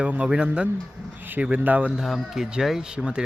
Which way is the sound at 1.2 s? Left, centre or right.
Right.